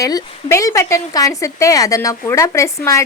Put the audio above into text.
Bell button ಕಾಣಿಸುತ್ತೆ, ಅದನ್ನು ಕೂಡ ಪ್ರೆಸ್ ಮಾಡಿ.